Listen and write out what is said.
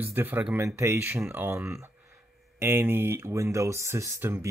Defragmentation on any Windows system.